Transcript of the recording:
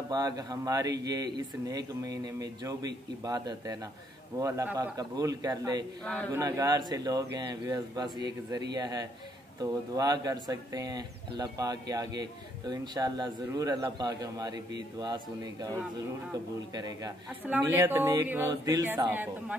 पाक हमारी ये इस नेक महीने में जो भी इबादत है ना, वो अल्लाह पाक कबूल कर ले। गुनाहगार से लोग हैं, बस एक ज़रिया है, तो दुआ कर सकते हैं अल्लाह पाक के आगे, तो इंशाअल्लाह ज़रूर अल्लाह पाक हमारी भी दुआ सुनेगा और ज़रूर कबूल करेगा। नियत नेक हो, दिल साफ हो।